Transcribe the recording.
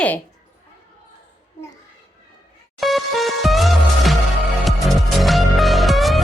না।